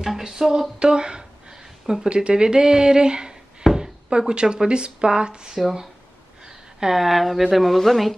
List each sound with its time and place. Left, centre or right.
0.0 s speech: centre
6.8 s a woman's voice: centre